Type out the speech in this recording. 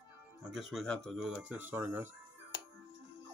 I guess we have to do it like this. Sorry, guys.